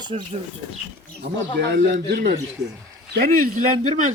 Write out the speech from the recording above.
Sürdürdü. Ama değerlendirmedi işte. Beni ilgilendirmez.